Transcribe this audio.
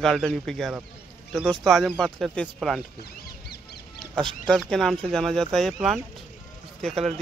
Garden UP 11। तो दोस्तों आज हम बात करते हैं इस प्लांट की। अस्टर के नाम से जाना जाता है ये प्लांट। इसके कलर।